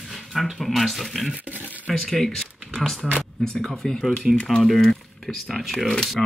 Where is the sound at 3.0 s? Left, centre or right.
Centre.